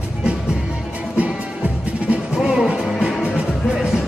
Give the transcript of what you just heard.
Oh, Chris.